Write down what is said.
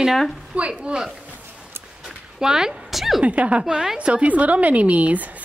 Wait, look. 1, 2. Yeah. 1, Sophie's little mini-me's.